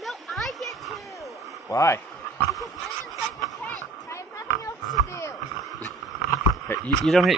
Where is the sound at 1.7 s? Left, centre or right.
Left.